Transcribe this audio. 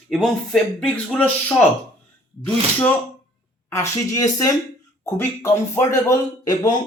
এবং ফেব্রিক্সগুলো সব 280 জিএসএম, খুবই কমফোর্টেবল এবং।